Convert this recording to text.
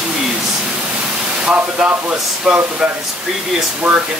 Cheese. Papadopoulos spoke about his previous work in